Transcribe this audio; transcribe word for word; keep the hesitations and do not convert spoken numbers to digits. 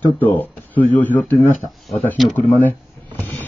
ちょっと数字を拾ってみました。私の車ね。